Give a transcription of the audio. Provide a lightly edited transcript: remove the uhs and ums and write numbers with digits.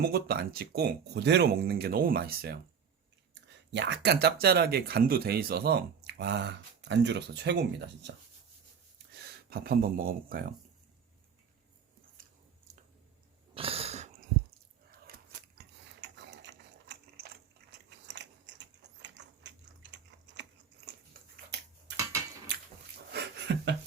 아무것도 안 찍고 그대로 먹는 게 너무 맛있어요. 약간 짭짤하게 간도 돼 있어서 와, 안주로서 최고입니다, 진짜. 밥 한번 먹어볼까요?